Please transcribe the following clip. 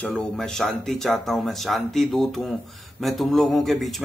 चलो, मैं शांति चाहता हूं, मैं शांति दूत हूं, मैं तुम लोगों के बीच में।